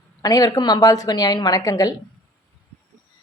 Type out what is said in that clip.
அனைவருக்கும் அம்பாள் சுகன்யாவின் வணக்கங்கள்.